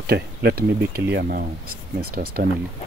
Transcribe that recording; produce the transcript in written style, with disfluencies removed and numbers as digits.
Okay, let me be clear now, Mr. Stanley.